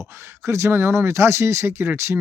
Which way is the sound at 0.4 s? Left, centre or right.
Right.